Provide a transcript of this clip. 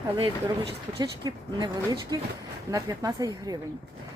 Але я роблю зараз пучечки невеличкі на 15 гривень.